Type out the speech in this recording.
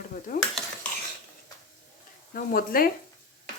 ನೋಡ್ಬೋದು, ನಾವು ಮೊದಲೇ.